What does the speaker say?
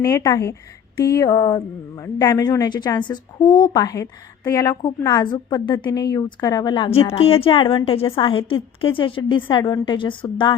Net आहे ती damage होण्याचे चान्सेस खूप आहेत. तर याला खूप नाजूक पद्धतीने यूज करावं लागणार. जितके याचे ॲडव्हान्टेजेस आहेत तितकेच याचे डिसॲडव्हान्टेजेससुद्धा.